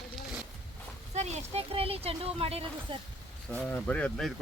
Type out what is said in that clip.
Sir, ಎಷ್ಟು ಎಕರೆಯಲ್ಲಿ ಚೆಂಡು ಹೂವು ಮಾಡಿರೋದು ಸರ್? ಬರೀ 15.